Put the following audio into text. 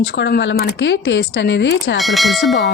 వేయించుకోవడం వల్ల మనకి టేస్ట్ అనేది చేపల పులుసు బాగుంటుంది.